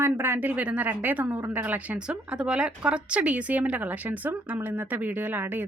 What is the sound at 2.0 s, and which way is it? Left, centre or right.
Speech, centre.